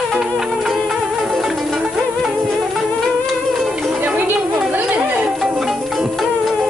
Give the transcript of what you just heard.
Yeah, we need more room in this.